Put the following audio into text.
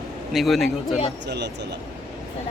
निघू निघू, चला. चला चला.